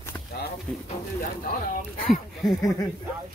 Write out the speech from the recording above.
Trời không.